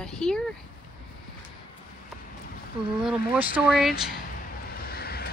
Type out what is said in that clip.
Here, a little more storage.